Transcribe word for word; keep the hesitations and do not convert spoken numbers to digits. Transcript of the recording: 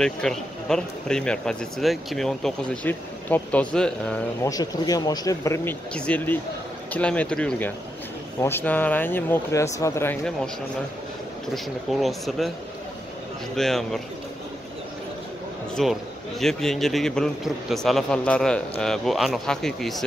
Tracker bir Premier pozitsiyada, ikki ming o'n to'qqizinchi yil, top toza mashina turgan mashina, bir ming ikki yuz ellik kilometr yurgan. Mashina rangi мокрый asfalt rangda, mashinani turishini ko'ryapsizlar, judayam bir zo'r, yep yengilligi bilinib turibdi. Salafanlari bu aniq haqiqiysi.